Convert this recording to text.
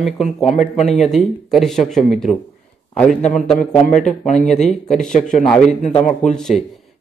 તમે કોમેન્ટ પણ અહીંયાથી કરી શકશો મિત્રો. આવી રીતના પણ તમે કોમેન્ટ પણ અહીંયાથી કરી શકશો અને આવી રીતના તમારે ખુલશે.